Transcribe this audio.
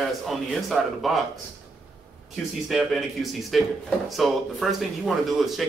On the inside of the box, QC stamp and a QC sticker. So the first thing you want to do is check.